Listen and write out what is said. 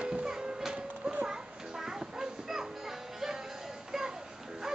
3, 4, 5, and 6, 7, 7.